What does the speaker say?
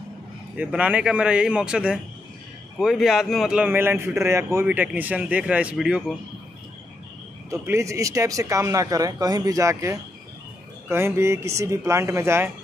ये बनाने का मेरा यही मकसद है, कोई भी आदमी मतलब main line fitter या कोई भी टेक्नीशियन देख रहा है इस वीडियो को, तो प्लीज़ इस टाइप से काम ना करें। कहीं भी जाके, कहीं भी किसी भी प्लांट में जाएं।